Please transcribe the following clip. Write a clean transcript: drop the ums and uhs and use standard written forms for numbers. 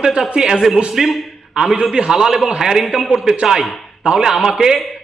চাচ্ছি as a মুসলিম, আমি যদি হালাল এবং হায়ার ইনকাম করতে চাই, তাহলে আমাকে